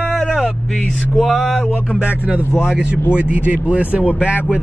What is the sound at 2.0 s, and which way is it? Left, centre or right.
Speech, right.